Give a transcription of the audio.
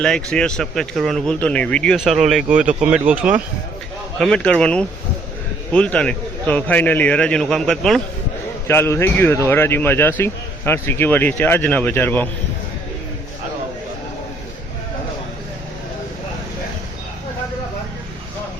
Like, share, subscribe કરવાનું ભૂલતો નહીં. Video સારો લાગ્યો હોય તો કમેન્ટ બોક્સમાં કમેન્ટ કરવાનું ભૂલતા નહીં. તો ફાઇનલી હરાજીનું કામકાજ પણ ચાલુ થઈ ગયું છે, તો હરાજીમાં જાસી આરસી કેવા છે આજના બજાર ભાવ.